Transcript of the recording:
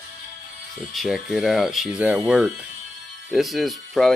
So check it out. She's at work. This is probably